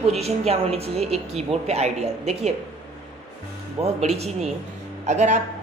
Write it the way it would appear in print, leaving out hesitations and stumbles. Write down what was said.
Position क्या होनी चाहिए एक कीबोर्ड पे आइडियल। देखिए बहुत बड़ी चीज़ नहीं है, अगर आप